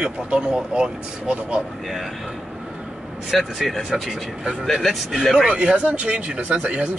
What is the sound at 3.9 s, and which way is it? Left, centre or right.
Speech, right.